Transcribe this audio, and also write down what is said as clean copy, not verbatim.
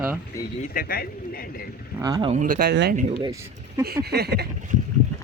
તે ઈ તો કાંઈ નહીં. હા, હું તો કાલે નહીં ને એવું કહીશ.